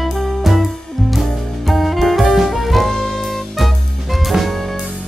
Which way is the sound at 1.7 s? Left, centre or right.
Centre.